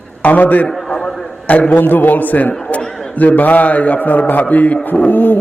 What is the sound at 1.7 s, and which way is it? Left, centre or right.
Speech, left.